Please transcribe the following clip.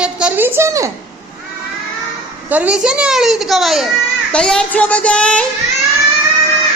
કરવી છે ને? કરવી છે ને હળવી કવાયત? તૈયાર છો બધાય?